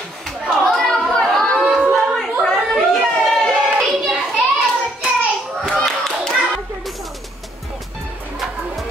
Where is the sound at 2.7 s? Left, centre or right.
Centre.